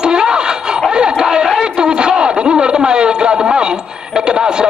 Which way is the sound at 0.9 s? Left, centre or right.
Centre.